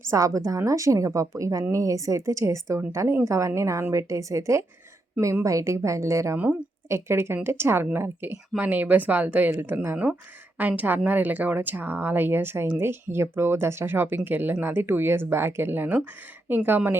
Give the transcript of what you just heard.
సాబుదానా, శనగపప్పు ఇవన్నీ వేసి అయితే చేస్తూ ఉంటాను. ఇంకా అవన్నీ నానబెట్టేసి అయితే మేము బయటికి బయలుదేరాము. ఎక్కడికంటే చార్మినార్కి. మా నేబర్స్ వాళ్ళతో వెళ్తున్నాను. అండ్ చార్మినార్ వెళ్ళక కూడా చాలా ఇయర్స్ అయింది. ఎప్పుడో దసరా షాపింగ్కి వెళ్ళాను, అది 2 ఇయర్స్ బ్యాక్ వెళ్ళాను. ఇంకా మా